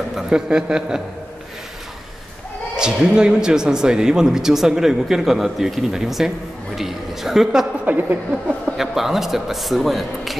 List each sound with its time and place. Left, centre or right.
0.1 s speech: centre
2.7 s speech: centre
7.8 s a woman's voice: right
8.7 s speech: centre